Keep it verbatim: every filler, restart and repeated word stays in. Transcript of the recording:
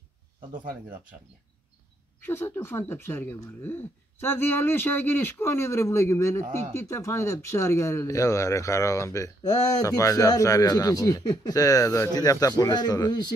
Θα το φάνε και τα ψάρια. Ποιο θα το φάνε τα ψάρια, μωρέ, ε; Θα διαλύσει, θα γίνει σκόνη, βρε ευλογημένε. Τι, τι θα φάνε τα ψάρια, ρε, λέει. Έλα, ρε Χαράλαμπε. Ε, θα φάνε τα ψάρια, να πούμε. Σε, εδώ, τι είναι αυτά που λες τώρα;